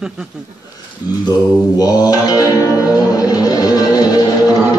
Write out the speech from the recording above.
The wall.